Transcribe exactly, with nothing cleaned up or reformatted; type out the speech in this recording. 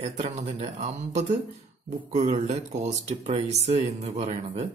എത്ര എണ്ണത്തിന്റെ? അമ്പത് ബുക്കുകളുടെ കോസ്റ്റ് പ്രൈസ് എന്ന് പറയണത്.